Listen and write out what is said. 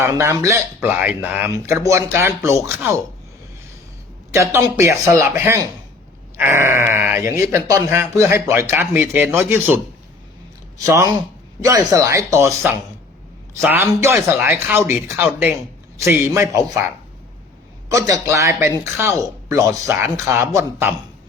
างน้ำและปลายน้ำกระบวนการปลูกข้าว จะต้องเปียกสลับแห้ง อย่างนี้เป็นต้นฮะ เพื่อให้ปล่อยก๊าซมีเทนน้อยที่สุด 2. ย่อยสลายต่อสั่ง 3. ย่อยสลายข้าวดีดข้าวเด้ง 4. ไม่เผาฟาง ก็จะกลายเป็นข้าวปลอดสารคาร์บอนต่ำ